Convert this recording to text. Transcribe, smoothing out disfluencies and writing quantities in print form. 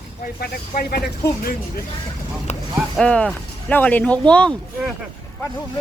ไปจากทุ่มหนึ่งดิ เออ เราก็เล่น6 โมง เออวันทุ่ม